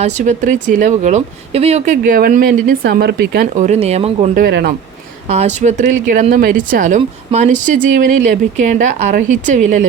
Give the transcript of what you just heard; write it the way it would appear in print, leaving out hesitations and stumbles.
ആശുപത്രി ചിലവുകളും ഇവയൊക്കെ ഗവൺമെൻറ്റിന് സമർപ്പിക്കാൻ ഒരു നിയമം കൊണ്ടുവരണം. ആശുപത്രിയിൽ കിടന്ന് മരിച്ചാലും മനുഷ്യജീവന് ലഭിക്കേണ്ട അർഹിച്ച വില.